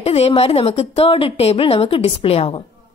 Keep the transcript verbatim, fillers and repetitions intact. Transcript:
இதே மாதிரி நமக்கு தேர்டு டேபிள் நமக்கு டிஸ்பிளே ஆகும்.